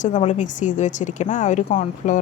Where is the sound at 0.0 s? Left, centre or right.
Left.